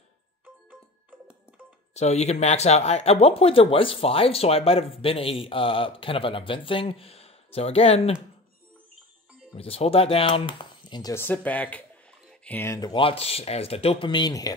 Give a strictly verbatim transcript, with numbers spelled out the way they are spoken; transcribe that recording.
So you can max out. I, at one point there was five, so I might have been a uh, kind of an event thing. So again, let me just hold that down and just sit back and watch as the dopamine hits.